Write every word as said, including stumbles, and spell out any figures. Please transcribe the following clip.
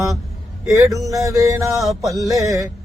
ఏడున్నవే నా పల్లె.